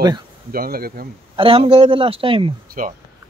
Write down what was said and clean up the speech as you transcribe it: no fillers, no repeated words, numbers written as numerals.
जाने लगे थे हम। अरे हम गए थे लास्ट टाइम। अच्छा।